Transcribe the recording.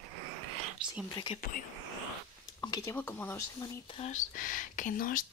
Siempre que puedo. Aunque llevo como 2 semanitas que no.